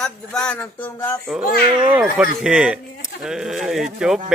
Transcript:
ครับอยู่บ้านหนองตูมครับ โอ้คนเท่เอ้ยจบ